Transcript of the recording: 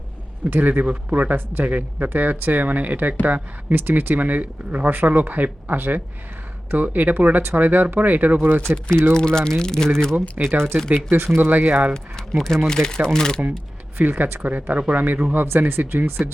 ঢেলে দিব পুরোটা জায়গায়, যাতে হচ্ছে মানে এটা একটা মিষ্টি মিষ্টি মানে রসালো ভাইব আসে। তো এটা পুরোটা ছড়াই দেওয়ার পরে এটার উপর হচ্ছে পিলোগুলো আমি ঢেলে দিব। এটা হচ্ছে দেখতেও সুন্দর লাগে আর মুখের মধ্যে একটা অন্যরকম ফিল কাজ করে। তার উপর আমি রুহ আফজা নিছি ড্রিঙ্কসের।